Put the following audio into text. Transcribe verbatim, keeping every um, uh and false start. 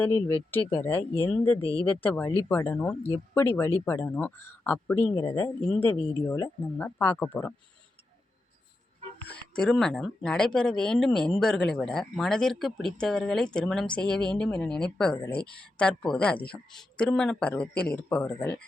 காதலில் வெற்றி பெற எந்த தெய்வத்தை வழிபடணும், எப்படி வழிபடணும் அப்படிங்கிறத இந்த வீடியோவில் நம்ம பார்க்க போகிறோம். திருமணம் நடைபெற வேண்டும் என்பவர்களை விட மனதிற்கு பிடித்தவர்களை திருமணம் செய்ய வேண்டும் என நினைப்பவர்களை தற்போது அதிகம். திருமண பருவத்தில் இருப்பவர்கள்.